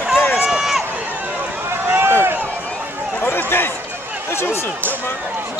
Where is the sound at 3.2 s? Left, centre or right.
Left.